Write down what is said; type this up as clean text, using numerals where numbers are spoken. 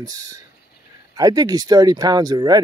I think he's 30 pounds already.